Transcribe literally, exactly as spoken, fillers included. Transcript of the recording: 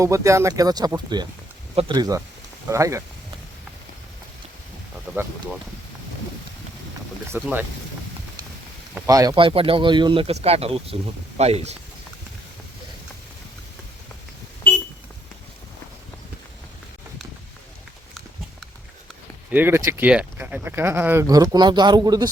सोबत त्या नक्क्याचा छाप उठतो या पत्रीचा आहे का? आता दाखवतो तुम्हाला, आपण दिसत नाही. पाय पाय पडल्यावर येऊन नकच काढणार उचलून पाय. इकडे चिक्की आहे. काय का घर कुणा दार उघड दिस.